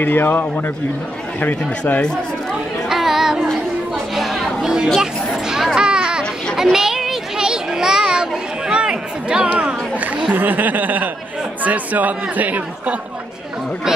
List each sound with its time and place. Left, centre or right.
0.0 s a man's voice: left
2.9 s music: centre
4.1 s chatter: centre
5.0 s a sound: centre
9.5 s a sound: right
10.3 s speech: right